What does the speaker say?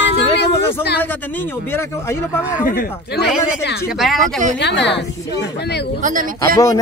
Se ve como que son nalgas de niños. Viera que ahí lo va a ver ahorita. No me gusta. Se parecen las de Julito. No me gusta. Ah, pues.